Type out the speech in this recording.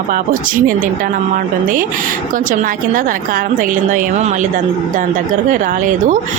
పాప వచ్చి నేను తింటానమ్మా అంటుంది. కొంచెం నా కింద తన కారం తగిలిందో ఏమో మళ్ళీ దాని దగ్గరకు రాలేదు.